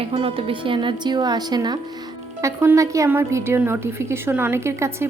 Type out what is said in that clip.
এখন অত বেশি এনার্জিও আসে না। এখন নাকি আমার ভিডিও নোটিফিকেশন অনেকের কাছে।